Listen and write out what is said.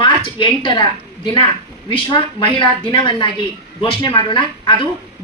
March 8ರ ದಿನ ವಿಶ್ವ ಮಹಿಳಾ ದಿನವನ್ನಾಗಿ ಘೋಷಣೆ ಮಾಡೋಣ. ಅದು.